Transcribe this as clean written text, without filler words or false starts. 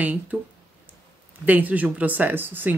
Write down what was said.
Dentro de um processo, sim.